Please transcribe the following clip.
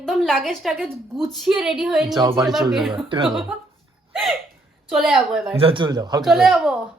একদম লাগেজ টাগেজ গুছিয়ে রেডি হয়ে নিয়েছি, এবার যাও বাড়ি চলে যাও, টেনে দাও। চলে যাবো এবার। যা চলে যাও, হালকা চলে যাবো।